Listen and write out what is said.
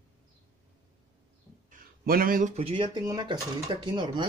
Bueno amigos, pues yo ya tengo una cazuelita aquí normal.